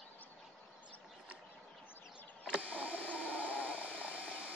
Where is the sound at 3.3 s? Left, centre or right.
Right.